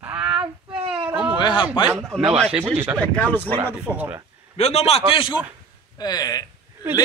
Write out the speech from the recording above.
Ah, como é, rapaz? Não, achei bonito. É Carlos Lima do Forró. Meu nome artístico é...